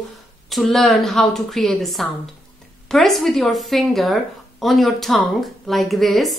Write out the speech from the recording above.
to learn how to create the sound. Press with your finger on your tongue like this.